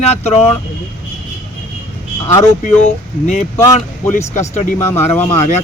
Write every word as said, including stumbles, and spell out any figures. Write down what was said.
ના ત્રણ આરોપીઓને પણ પોલીસ કસ્ટડીમાં મારવામાં આવ્યા.